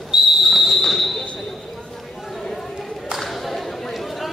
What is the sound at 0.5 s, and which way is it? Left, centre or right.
Fireworks, centre.